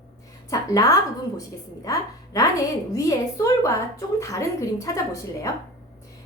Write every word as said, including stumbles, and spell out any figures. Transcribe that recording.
자, 라 부분 보시겠습니다. 라는 위에 솔과 조금 다른 그림 찾아보실래요?